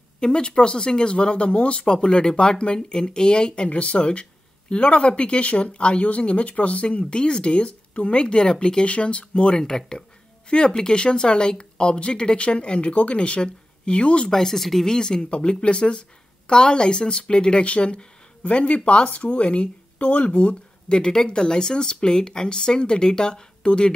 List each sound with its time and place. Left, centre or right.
0.2 s speech: left
8.8 s speech: left
9.6 s speech: centre; by 14.3 s left
14.3 s speech: centre
14.9 s speech: left
15.2 s speech: left
20.0 s speech: left
20.2 s speech: left
20.9 s speech: left